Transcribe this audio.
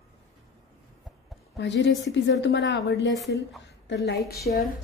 माझी रेसिपी जर तुम्हाला आवडली असेल तर लाईक, शेअर.